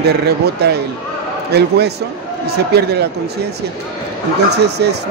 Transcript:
Rebota el hueso y se pierde la conciencia. Entonces es